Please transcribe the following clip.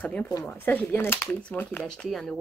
Très bien pour moi. Ça, j'ai bien acheté. C'est moi qui l'ai acheté 1,50 €.